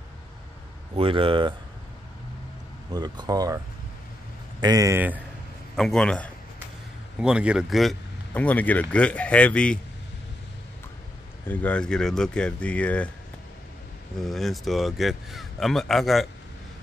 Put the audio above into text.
With a car, and I'm gonna get a good heavy. You guys get a look at the install. I guess I got.